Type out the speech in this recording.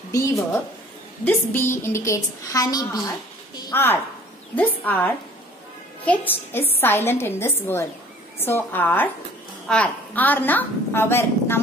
Bee verb. This bee indicates honey bee. R. This R, H is silent in this word. So R, R. R na hour.